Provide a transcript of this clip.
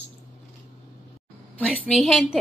Pues mi gente,